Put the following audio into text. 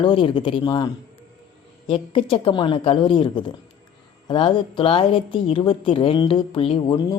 Calorie இருக்குது தெரியுமா? எக்கச்சக்கமான கலோரி இருக்குது. அதாவது 922.1.